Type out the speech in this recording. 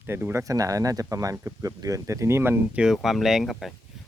แต่ดูลักษณะแล้วน่าจะประมาณเกือบเกือบเดือน แต่ทีนี้มันเจอความแรงเข้าไป